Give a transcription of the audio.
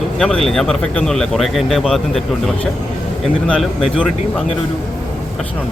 ഞാൻ പറഞ്ഞില്ലേ, ഞാൻ പെർഫെക്റ്റ് ഒന്നുമല്ല, കുറേയൊക്കെ എന്റെ ഭാഗത്തും തെറ്റുണ്ട്. പക്ഷേ എന്നിരുന്നാലും മെജോറിറ്റിയും അങ്ങനെ ഒരു പ്രശ്നമുണ്ട്.